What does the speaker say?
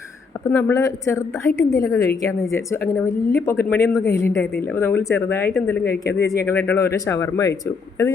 അപ്പം നമ്മൾ ചെറുതായിട്ട് എന്തെങ്കിലുമൊക്കെ കഴിക്കാമെന്ന് വിചാരിച്ചു. അങ്ങനെ വലിയ പോക്കറ്റ് മണിയൊന്നും കയ്യിലുണ്ടായിരുന്നില്ല. അപ്പോൾ നമ്മൾ ചെറുതായിട്ട് എന്തെങ്കിലും കഴിക്കാമെന്ന് വിചാരിച്ച് ഞങ്ങൾ രണ്ടാളും ഓരോ ഷവർമ്മ കഴിച്ചു. അത്.